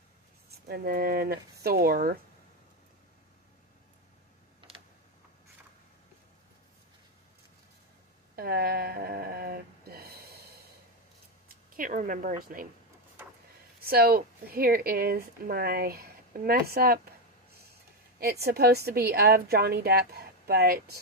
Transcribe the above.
And then Thor. Can't remember his name. So here is my mess up. It's supposed to be of Johnny Depp, but